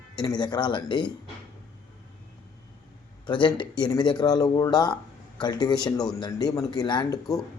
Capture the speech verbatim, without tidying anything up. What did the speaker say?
ఎనిమిది ఎకరాలండి. ప్రజెంట్ ఎనిమిది ఎకరాలు కూడా కల్టివేషన్లో ఉందండి. మనకి ల్యాండ్కు.